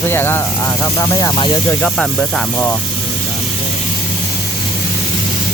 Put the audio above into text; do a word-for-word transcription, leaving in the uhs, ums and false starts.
ส่วนใหญ่ก็อ่าถ้าถ้าไม่อยากมาเยอะเกินก็ปั่นเบอร์สามพอ เบอร์สามก็